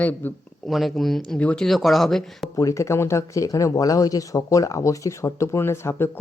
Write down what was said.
মানে বিবেচিত করা হবে। পরীক্ষা কেমন থাকছে? এখানে বলা হয়েছে, সকল আবশ্যিক শর্ত পূরণের সাপেক্ষ।